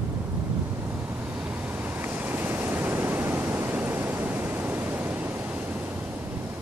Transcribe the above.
(no speech)